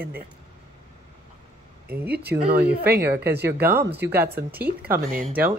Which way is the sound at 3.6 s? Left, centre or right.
Centre.